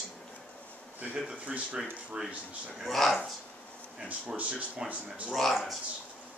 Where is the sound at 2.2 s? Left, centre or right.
Centre.